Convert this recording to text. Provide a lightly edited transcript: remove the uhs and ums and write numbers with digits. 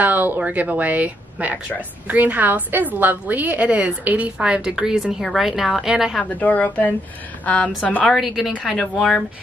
Sell or give away my extras. Greenhouse is lovely. It is 85 degrees in here right now, and I have the door open, so I'm already getting kind of warm.